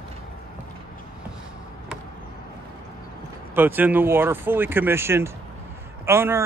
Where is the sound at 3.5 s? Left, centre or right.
Centre.